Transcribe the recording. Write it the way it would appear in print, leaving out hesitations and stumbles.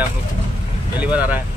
हम लोग पहली बार आ रहा है।